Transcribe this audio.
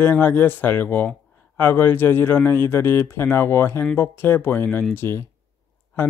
불행하게 살고 악을 저지르는 이들이 편하고 행복해 보이는지.